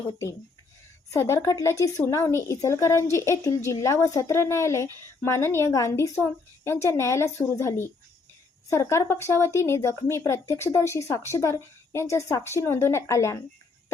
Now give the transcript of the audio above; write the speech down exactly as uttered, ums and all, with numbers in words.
होते. सदर खटल्याची सुनावणी इचलकरंजी येथील जिल्हा व सत्र न्यायालय माननीय गांधी सोम यांच्या न्यायालयात सुरू झाली. सरकार पक्षावतीने जखमी, प्रत्यक्षदर्शी, साक्षीदार यांच्या साक्षी नोंदवण्यात आल्या.